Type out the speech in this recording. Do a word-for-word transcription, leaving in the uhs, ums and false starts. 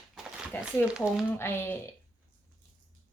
ก็ซื้อผงไอ